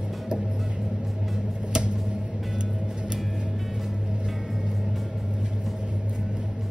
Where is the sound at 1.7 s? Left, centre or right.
Right.